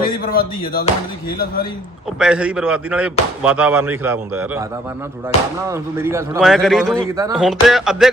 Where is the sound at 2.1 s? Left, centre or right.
Centre.